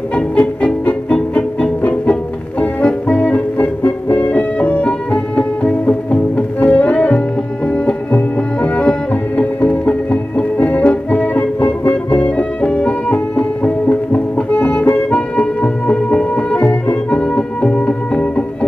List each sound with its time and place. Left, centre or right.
0.1 s music: left